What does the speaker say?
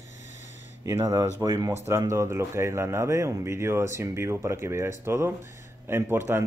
Y nada, os voy mostrando de lo que hay en la nave, un vídeo así en vivo para que veáis todo. Importante.